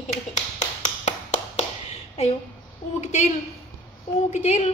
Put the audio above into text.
Ayo, oh, kecil. Oh, kecil.